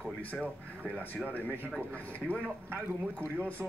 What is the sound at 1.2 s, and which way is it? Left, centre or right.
Speech, left.